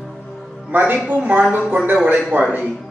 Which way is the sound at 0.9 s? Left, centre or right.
Right.